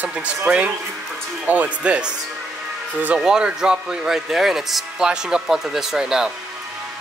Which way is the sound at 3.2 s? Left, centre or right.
Centre.